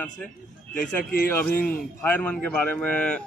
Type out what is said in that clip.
से जैसा कि अभी फायरमैन के बारे में।